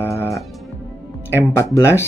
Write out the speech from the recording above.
M14.